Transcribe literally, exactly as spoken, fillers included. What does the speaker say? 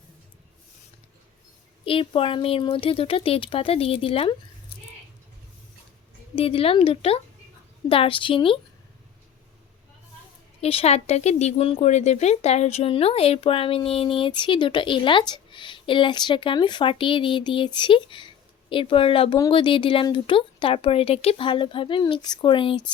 এরপর আমি এর মধ্যে দুটো তেজপাতা দিয়ে দিলাম, দিয়ে দিলাম দুটো দারচিনি। এর স্বাদটাকে দ্বিগুণ করে দেবে তার জন্য। এরপর আমি নিয়ে নিয়েছি দুটো এলাচ, এলাচটাকে আমি ফাটিয়ে দিয়ে দিয়েছি। এরপর লবঙ্গ দিয়ে দিলাম দুটো। তারপর এটাকে ভালোভাবে মিক্স করে নিচ্ছি।